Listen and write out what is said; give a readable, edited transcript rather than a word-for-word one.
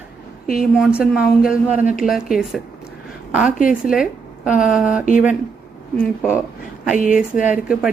ഈ മോൺസൺ മാവുങ്കൽ എന്ന് പറഞ്ഞിട്ടുള്ള കേസ്, ആ കേസിൽ ഈവൻ ഇപ്പോൾ IASകാർക്ക്.